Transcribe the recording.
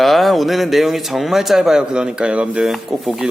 오늘은 내용이 정말 짧아요. 그러니까 여러분들 꼭 보기.